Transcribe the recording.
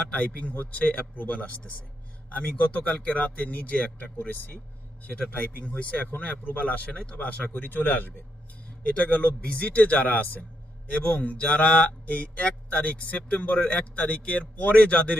Typing হচ্ছে, approval আসতেছে। আমি গতকালকে রাতে নিজে একটা করেছি, সেটা টাইপিং হয়েছে, এখনো অ্যাপ্রুভাল আসে নাই, তবে আশা করি চলে আসবে। এটা গেল ভিজিটে যারা আছেন এবং যারা এই 1 তারিখ, সেপ্টেম্বরের 1 তারিখের পরে যাদের।